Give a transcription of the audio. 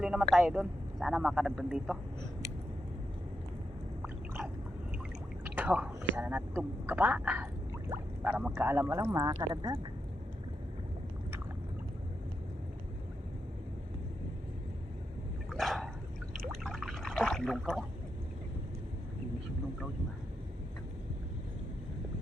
Tuloy naman tayo doon. Sana makadagdag dito. Ito, sana natin itong kapa. Para magkaalam-alam, makakadagdag. Oh, lungkaw. Kinis yung lungkaw dyan.